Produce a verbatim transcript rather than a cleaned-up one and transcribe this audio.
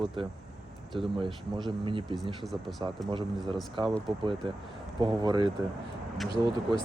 Ти думаєш, може, мені пізніше записати, може, мені зараз кави попити, поговорити, можливо, до когось.